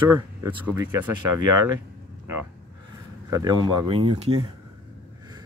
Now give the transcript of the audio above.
Eu descobri que essa chave Arley, ó, cadê um bagulhinho aqui?